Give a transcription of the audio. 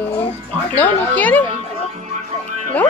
No, no quiere. ¿No?